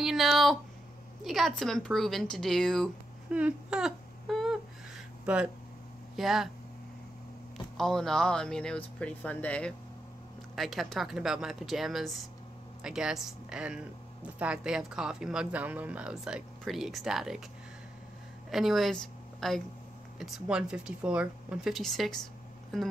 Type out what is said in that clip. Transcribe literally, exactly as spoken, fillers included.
You know, you got some improving to do. But, yeah. All in all, I mean, it was a pretty fun day. I kept talking about my pajamas, I guess, and the fact they have coffee mugs on them. I was, like, pretty ecstatic. Anyways, I, it's one fifty-four, one fifty-six in the